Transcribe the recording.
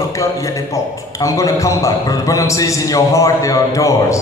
Cœur, il y a des portes. I'm going to come back. Brother Branham says in your heart there are doors.